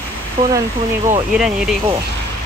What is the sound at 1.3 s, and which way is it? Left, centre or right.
Speech, centre.